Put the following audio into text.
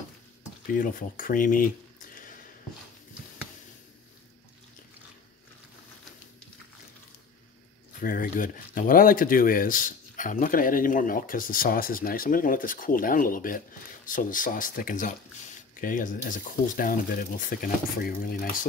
Beautiful, creamy. Very good. Now what I like to do is, I'm not going to add any more milk because the sauce is nice. I'm going to let this cool down a little bit so the sauce thickens up. Okay, as it cools down a bit, it will thicken up for you really nicely.